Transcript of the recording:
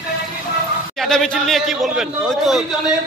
চাঁদা মিছিল নিয়ে কি বলবেন? ওই তো।